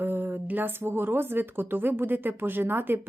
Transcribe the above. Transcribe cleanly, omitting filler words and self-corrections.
для свого розвитку, то ви будете пожинати.